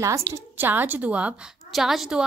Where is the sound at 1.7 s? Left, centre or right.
Centre.